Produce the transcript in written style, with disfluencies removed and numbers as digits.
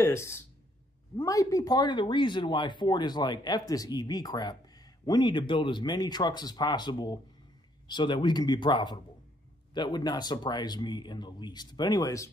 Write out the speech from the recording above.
This might be part of the reason why Ford is like, F this EV crap. We need to build as many trucks as possible so that we can be profitable. That would not surprise me in the least. But anyways,